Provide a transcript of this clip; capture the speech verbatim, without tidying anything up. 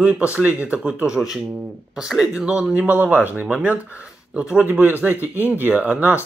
Ну и последний такой тоже очень, последний, но он немаловажный момент. Вот вроде бы, знаете, Индия, она